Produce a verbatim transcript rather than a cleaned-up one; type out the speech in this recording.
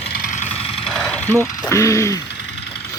Ну,